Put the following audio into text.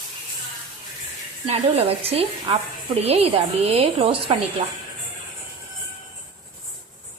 நடுவில் வச்சு அப்படியே இதை அப்படியே க்ளோஸ் பண்ணிக்கலாம்.